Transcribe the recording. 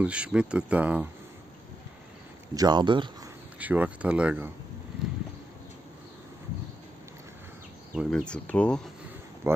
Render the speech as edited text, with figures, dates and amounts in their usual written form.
נשמיט את הג'עבר, כשהוא רק את הלגה. רואים את זה פה.